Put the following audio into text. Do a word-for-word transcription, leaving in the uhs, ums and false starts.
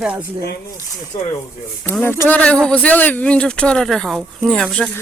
Везли. Ми вчора його возили. Ми вчора його возили, він же вчора ригав. Ні, вже.